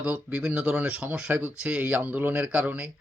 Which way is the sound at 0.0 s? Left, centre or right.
Centre.